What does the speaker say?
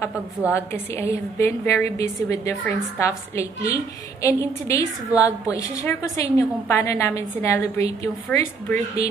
Nakapag-vlog kasi I have been very busy with different stuffs lately. And in today's vlog po, isi-share ko sa inyo kung paano namin sinelebrate yung first birthday.